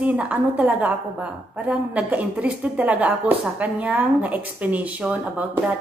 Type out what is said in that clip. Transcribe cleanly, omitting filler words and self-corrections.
Na ano talaga ako ba? Parang nagka-interested talaga ako sa kanyang explanation about that.